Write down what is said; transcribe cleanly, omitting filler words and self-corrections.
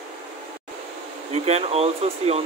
You can also see on